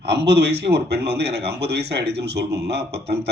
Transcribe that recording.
50 வயசுலையும் ஒரு பெண் வந்து எனக்கு 50 வயசு ஆயிடுச்சுன்னு சொல்லணும்னா அப்போ.